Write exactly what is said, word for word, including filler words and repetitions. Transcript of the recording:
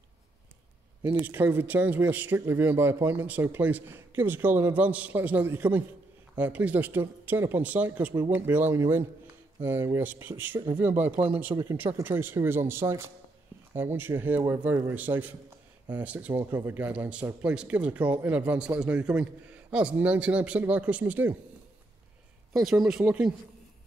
In these COVID times, we are strictly viewing by appointment, so please give us a call in advance, let us know that you're coming. Uh, please don't turn up on site because we won't be allowing you in. Uh, we are strictly viewing by appointment so we can track and trace who is on site. Uh, once you're here, we're very, very safe. Uh, stick to all the COVID guidelines, so please give us a call in advance, let us know you're coming, as ninety-nine percent of our customers do. Thanks very much for looking.